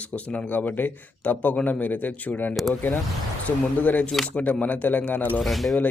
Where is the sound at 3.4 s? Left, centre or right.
Left.